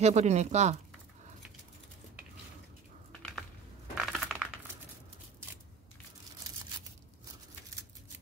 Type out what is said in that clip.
해버리니까.